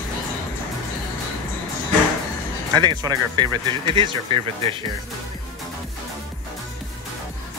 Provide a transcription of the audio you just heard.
I think it's one of your favorite dishes. It is your favorite dish here.